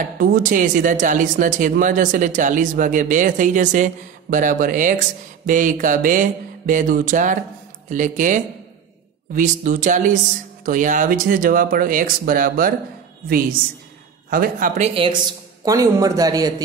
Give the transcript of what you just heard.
Two છે એ સીધા 40ના છેદમાં જશે, એટલે 40 ભાગ્યા 2 થઈ જશે, બરાબર એક્સ. બે એકા બે, બે દુ ચાર, એટલે કે 20 દુ 40. તો અહીંયા આવી છે જવાબ પડ્યો એક્સ બરાબર 20. હવે આપણે એક્સ કોની ઉંમર ધારી હતી?